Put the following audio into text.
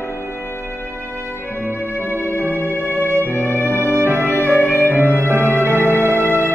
(no speech)